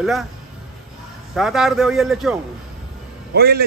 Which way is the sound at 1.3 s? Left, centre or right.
Centre.